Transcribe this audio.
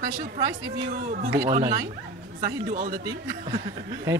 Special price if you book it online. Zahid do all the thing.